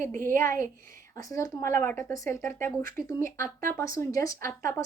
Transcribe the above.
ध्येय आहे असं जर तुम्हाला वाटत असेल, तर त्या गोष्टी तुम्ही आत्तापासून, जस्ट आत्तापासून.